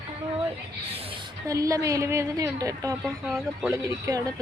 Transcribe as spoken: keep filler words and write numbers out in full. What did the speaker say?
നല്ല മേലുവേദനയുണ്ട് കേട്ടോ. അപ്പോൾ ആകെ പൊളിഞ്ഞിരിക്കുകയാണ്.